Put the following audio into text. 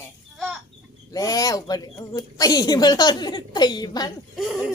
แล้วมันตีมันเลยตีมัน